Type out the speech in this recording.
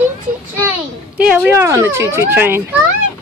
Choo-choo train. Yeah, we are on the choo-choo train.